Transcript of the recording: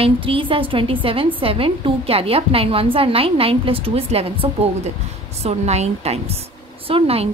9 3s are 27, 7, 2 carry up, 9 1s are 9, 9 plus 2 is 11. So போகுது. So 9 times. So 9.